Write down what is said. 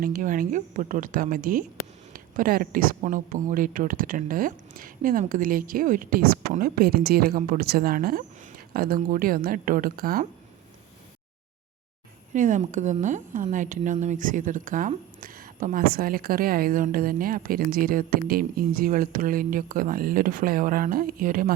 വേണമെങ്കിൽ ഉപ്പിട്ട് കൊടുത്താൽ മതി. ഇപ്പോൾ ഒരു അര ടീസ്പൂൺ ഉപ്പും കൂടി ഇട്ട് കൊടുത്തിട്ടുണ്ട്. ഇനി നമുക്കിതിലേക്ക് 1 ടീസ്പൂണ് പെരുംജീരകം പൊടിച്ചതാണ്, അതും കൂടി ഒന്ന് ഇട്ട് കൊടുക്കാം. ഇനി നമുക്കിതൊന്ന് നന്നായിട്ട് തന്നെ ഒന്ന് മിക്സ് ചെയ്തെടുക്കാം. അപ്പോൾ മസാലക്കറി ആയതുകൊണ്ട് തന്നെ ആ പെരുംജീരകത്തിന്റെയും ഇഞ്ചി വെളുത്തുള്ളിന്റെയും ഒക്കെ നല്ലൊരു ഫ്ലേവറാണ് ഈ ഒരു.